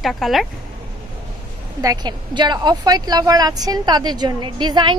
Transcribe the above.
Colour দেখেন, যারা off white লাভার আছেন তাদের জন্য ডিজাইন।